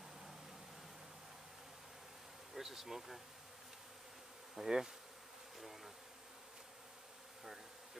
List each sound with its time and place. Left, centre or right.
2.5 s speech: centre
4.6 s bee: centre